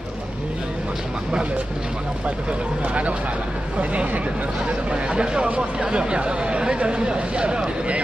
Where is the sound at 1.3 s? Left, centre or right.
Right.